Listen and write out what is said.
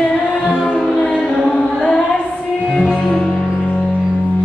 And all I see.